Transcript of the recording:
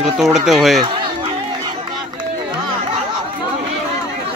को तोड़ते हुए।